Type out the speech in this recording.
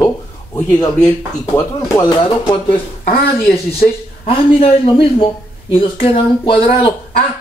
Oye, Gabriel, ¿y 4 al cuadrado cuánto es? Ah, 16. Ah, mira, es lo mismo. Y nos queda un cuadrado. Ah,